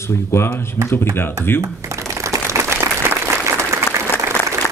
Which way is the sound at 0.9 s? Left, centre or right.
Left.